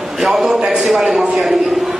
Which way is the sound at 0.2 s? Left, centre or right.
Centre.